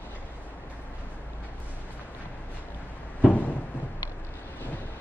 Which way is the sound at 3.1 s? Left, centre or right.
Left.